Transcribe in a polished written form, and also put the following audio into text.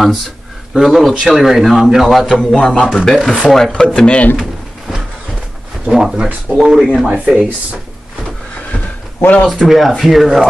They're a little chilly right now. I'm going to let them warm up a bit before I put them in. Don't want them exploding in my face. What else do we have here?